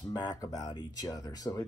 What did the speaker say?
Smack about each other. So